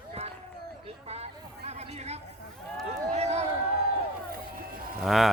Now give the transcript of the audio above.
อ่า